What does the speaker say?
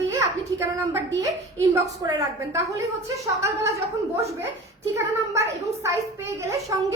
দিয়ে আপনি ঠিকানা নাম্বার দিয়ে ইনবক্স করে রাখবেন, তাহলে হচ্ছে সকালবেলা যখন বসবে ঠিকানা নাম্বার এবং সাইজ পেয়ে গেলে সঙ্গে।